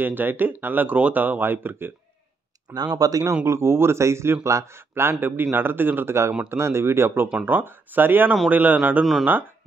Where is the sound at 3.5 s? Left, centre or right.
Right.